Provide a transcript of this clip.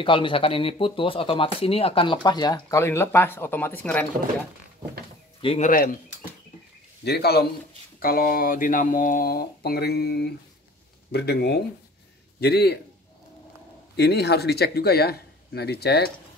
Kalau misalkan ini putus, otomatis ini akan lepas ya. Kalau ini lepas, otomatis ngerem terus ya. Jadi ngerem. Jadi kalau dinamo pengering berdengung, jadi ini harus dicek juga ya. Nah, dicek.